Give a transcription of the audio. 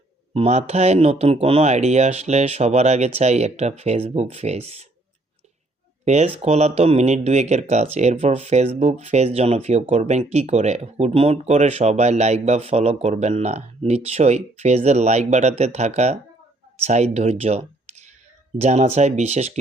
মাথায় নতুন কোনো আইডিয়া আসলে সবার আগে চাই একটা Facebook page. Page খোলা তো মিনিট দুয়েকের কাজ, এরপর ফেসবুক পেজ জনপ্রিয় করবেন কি করে? হুটমুট করে সবাই লাইক বা ফলো করবেন না। নিশ্চয়ই পেজের লাইক বাড়াতে থাকা চাই ধৈর্য, জানা চাই বিশেষ।